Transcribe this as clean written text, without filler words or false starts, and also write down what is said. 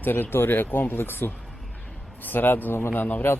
Територія комплексу. Всередину мене навряд.